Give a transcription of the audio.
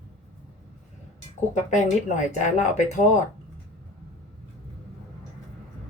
คลุกกับแป้งนิดหน่อยจ้าแล้วเอาไปทอด